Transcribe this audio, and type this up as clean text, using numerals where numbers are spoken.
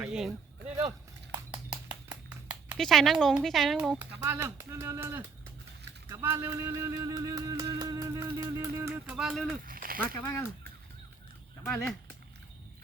ยิง เร็ว พี่ชายนั่งลง พี่ชายนั่งลง กลับบ้านเร็วเร็วเร็วเร็วเร็วกลับบ้านเร็วเร็วเร็วเร็วเร็วเร็วเร็วเร็วเร็วเร็วเร็วเร็วเร็วเร็วกลับบ้านเร็วเร็วมากลับบ้านกันกลับบ้านเลย